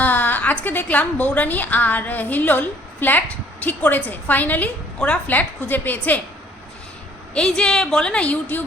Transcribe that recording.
আজকে দেখলাম বৌরানী আর হিল্লোল ফ্ল্যাট ঠিক করেছে, ফাইনালি ওরা ফ্ল্যাট খুঁজে পেয়েছে। এই যে বলে না ইউটিউব।